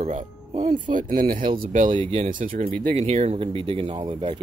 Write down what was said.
About 1 foot, and then it holds the belly again. And since we're going to be digging here and we're going to be digging all the way back to